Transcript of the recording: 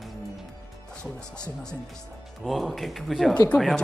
そうですか、すいませんでした。お、結局じゃあ。結局。